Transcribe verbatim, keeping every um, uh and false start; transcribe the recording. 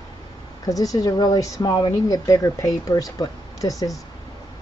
'Cause this is a really small one. You can get bigger papers, but this is